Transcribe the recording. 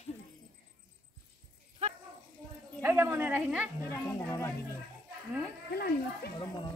ସେଇଟା ମନେ ନାହିଁ ନା?